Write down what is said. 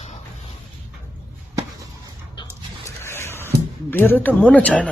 বের হইতে মনে চায় না।